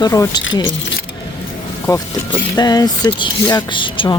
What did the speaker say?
Сорочки, кофти по 10, якщо.